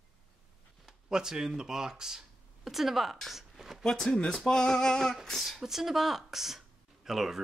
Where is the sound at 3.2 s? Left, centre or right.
Centre.